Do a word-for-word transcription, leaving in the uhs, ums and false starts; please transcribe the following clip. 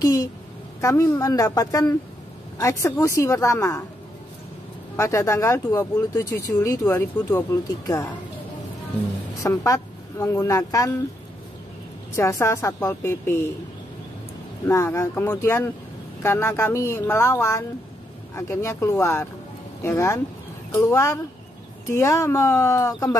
Kami mendapatkan eksekusi pertama pada tanggal dua puluh tujuh Juli dua ribu dua puluh tiga. Hmm. Sempat menggunakan jasa Satpol P P. Nah, kemudian karena kami melawan, akhirnya keluar, ya kan? Keluar, dia me- kembali.